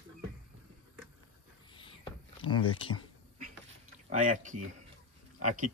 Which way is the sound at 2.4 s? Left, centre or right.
Left.